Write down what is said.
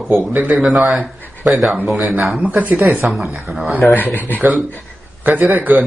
ປູກເລັກໆນ້ອຍໆ ໄປດຳລົງໃນນາ ມັນກໍຊິໄດ້ສ່ຳຫັ້ນແຫຼະ ຄັນວ່າ ໂດຍ ກໍຊິໄດ້ເກີນ